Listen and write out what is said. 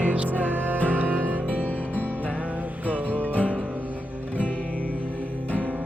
เธอ และคนดี